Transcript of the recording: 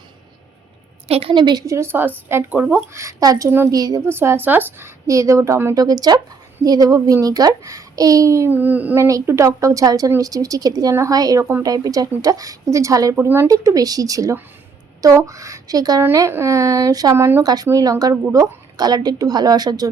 এখানে বেশ কিছুটা সস অ্যাড করব, তার জন্য দিয়ে দেবো সয়া সস, দিয়ে দেবো টমেটো কেচাপ, দিয়ে দেবো ভিনিগার। এই মানে একটু টক টক ঝাল ঝাল মিষ্টি মিষ্টি খেতে যেন হয় এরকম টাইপের চাটনিটা, কিন্তু ঝালের পরিমাণটা একটু বেশি ছিল, তো সেই কারণে সামান্য কাশ্মীরি লঙ্কার গুঁড়ো, কালারটা একটু ভালো আসার জন্য।